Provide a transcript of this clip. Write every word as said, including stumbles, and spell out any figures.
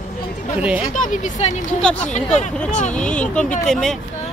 그래. 인건비 비싸니 뭐. 값이 인건 그렇지. 인건비 때문에.